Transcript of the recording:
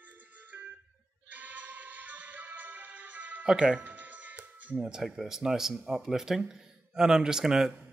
Okay, I'm going to take this nice and uplifting, and I'm just going to